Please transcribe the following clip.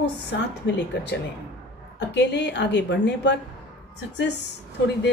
साथ में लेकर चलें। अकेले आगे बढ़ने पर सक्सेस थोड़ी देर।